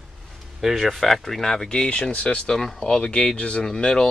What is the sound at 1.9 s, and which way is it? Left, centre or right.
Speech, left.